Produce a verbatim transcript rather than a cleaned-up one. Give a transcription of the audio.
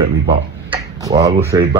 Me, but what I will say.